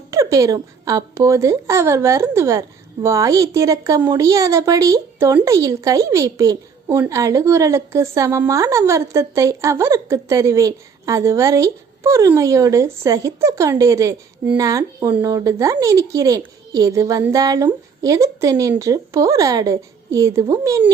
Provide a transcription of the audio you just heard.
பெறும். அப்போது அவர் வருந்துவர். வாயை திறக்க முடியாதபடி தொண்டையில் கை வைப்பேன். உன் அழுகுரலுக்கு சமமான வருத்தத்தை அவருக்கு தருவேன். அதுவரை பொறுமையோடு சகித்து கொண்டிரு. நான் உன்னோடு தான் இருக்கிறேன். எது வந்தாலும் எதிர்த்து நின்று போராடு. எதுவும் என்னை